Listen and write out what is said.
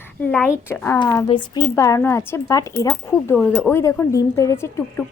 Light speed বাড়ানো আছে, but এরা খুব দৌড়। ওই দেখুন ডিম পেড়েছে টুকটুক।